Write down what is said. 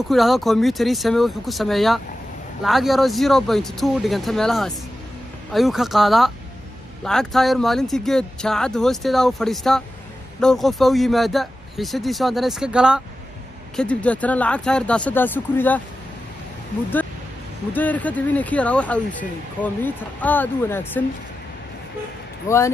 Ku yidhahdo computer ii samee, wuxuu ku sameeyaa lacag yaroo 0.2 u dhiganta meelahaas ayuu ka qaadaa. Lacagtaa yar maalintii geed jaacadda hoosteeda u fadhiistaa, dhowr qof baa u yimaada, xiisadiisu haddana iska galaa. Kadib deetana lacagtaa yar daasadaasu ku ridaa. Muddo yar kadib inankii yaraa waxa uu iibsaday kombyuutar aad u wanaagsan oo aan.